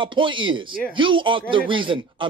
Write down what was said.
point is, you are the reason I'm